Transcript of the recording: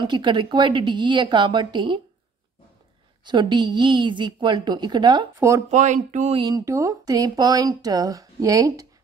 మనకి ఇక్కడ required DEA కాబట్టి, so DE is equal to ఇక్కడ 4.2 into 3.8.